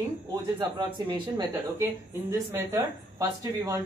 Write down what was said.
Vogel's approximation method. Okay, in this method, first we want